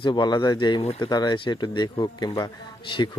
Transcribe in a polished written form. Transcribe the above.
কিছু বলা যায় যে এই মুহূর্তে তারা এসে একটু দেখুক কিংবা শিখুক?